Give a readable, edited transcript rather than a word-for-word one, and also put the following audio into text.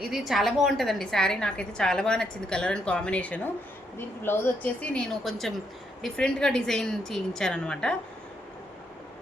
ఇది చాలా బాగుంటుందండి శారీ, నాకైతే చాలా బాగా నచ్చింది colour and combination. దీనికి బ్లౌజ్ వచ్చేసి నేను కొంచెం డిఫరెంట్గా డిజైన్ చేయించాను అనమాట.